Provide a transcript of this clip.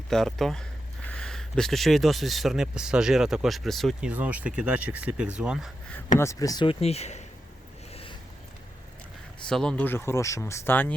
Терто. Безключовий доступ зі сторони пасажира також присутній. Знову ж таки, датчик сліпих зон у нас присутній. Салон в дуже хорошому стані.